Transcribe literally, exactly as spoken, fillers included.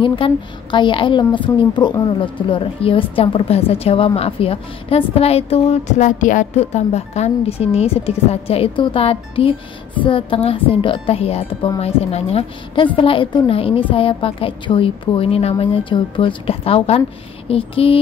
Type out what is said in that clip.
Kan kayak lemes nglimpruk ngono lho, dulur. Ya wis, campur bahasa Jawa, maaf ya. Dan setelah itu, setelah diaduk, tambahkan di sini sedikit saja, itu tadi setengah sendok teh ya tepung maizenanya. Dan setelah itu, nah, ini saya pakai Joibo, ini namanya Joibo, sudah tahu kan iki.